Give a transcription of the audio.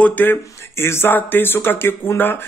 Te, eza te. Soki ake kuna.